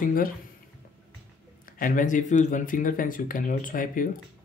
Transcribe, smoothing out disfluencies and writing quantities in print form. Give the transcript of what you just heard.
Finger. And friends, if you use one finger, friends, you can also swipe here.